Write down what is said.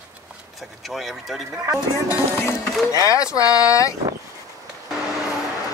It's like a joint every 30 minutes. That's right.